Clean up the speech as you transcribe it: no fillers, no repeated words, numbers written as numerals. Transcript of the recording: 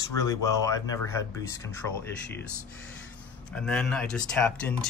Really well. I've never had boost control issues. And then I just tapped into